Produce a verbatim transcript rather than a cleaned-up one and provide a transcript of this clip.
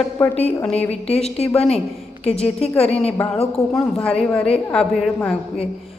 ચટપટી અને એવી ટેસ્ટી બને કે જેથી કરીને બાળકો પણ વારે વારે આ ભેળ માગે.